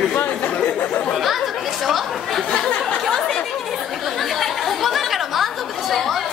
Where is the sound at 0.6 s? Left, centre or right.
Left.